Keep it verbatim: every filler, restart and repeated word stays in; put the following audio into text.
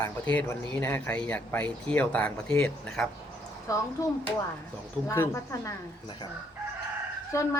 ต่างประเทศวันนี้นะฮะใครอยากไปเที่ยวต่างประเทศนะครับ สองทุ่มกว่า สองทุ่มครึ่ง ลาวพัฒนา นะครับ ส่วน